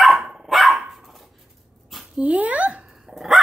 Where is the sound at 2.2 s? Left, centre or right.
Right.